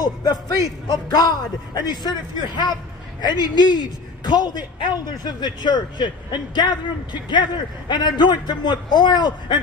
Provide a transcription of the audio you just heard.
The faith of God. And he said, if you have any needs, call the elders of the church and gather them together and anoint them with oil and